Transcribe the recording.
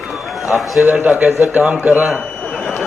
अक्षदा टाकायचं काम करा.